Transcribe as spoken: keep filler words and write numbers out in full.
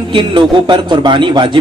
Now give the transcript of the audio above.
किन लोगों पर कुर्बानी वाजिब।